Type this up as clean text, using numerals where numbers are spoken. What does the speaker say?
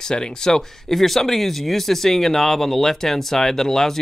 Settings. So if you're somebody who's used to seeing a knob on the left-hand side that allows you